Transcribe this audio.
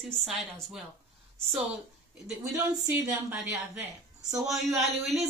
Side as well. So we don't see them, but they are there. So when you are releasing